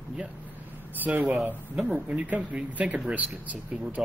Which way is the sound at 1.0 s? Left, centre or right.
Right.